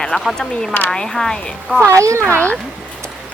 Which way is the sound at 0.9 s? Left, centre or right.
Centre.